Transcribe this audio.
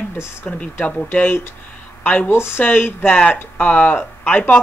This is going to be double date. I will say that I bought